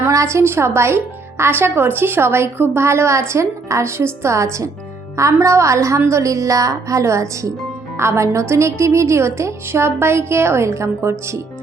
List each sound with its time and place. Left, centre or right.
0.1 s a woman's voice: right
7.9 s a woman's voice: right